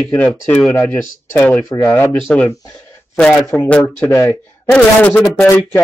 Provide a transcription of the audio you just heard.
Speaking of too, and I just totally forgot. I'm just a little bit fried from work today. Anyway, I was in a break.